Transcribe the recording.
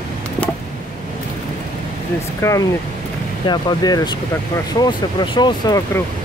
Здесь камни. Я по бережку так прошелся, прошелся вокруг.